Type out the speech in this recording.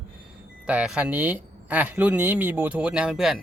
แต่คันนี้ อ่ะ รุ่นนี้มีบลูทูธนะเพื่อนๆ